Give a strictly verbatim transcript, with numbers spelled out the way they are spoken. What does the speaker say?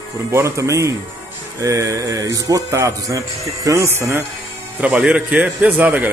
Foram embora também é, é, esgotados, né? Porque cansa, né? A trabalheira aqui é pesada, galera.